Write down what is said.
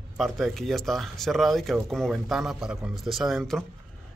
Parte de aquí ya está cerrada y quedó como ventana para cuando estés adentro.